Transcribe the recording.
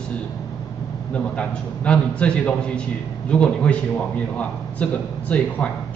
是那么单纯。那你这些东西，其实如果你会写网页的话，这一块。